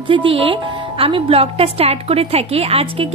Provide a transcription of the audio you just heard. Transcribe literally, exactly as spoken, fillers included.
দিয়ে আমি ব্লগটা স্টার্ট করে থাকি। আজকে।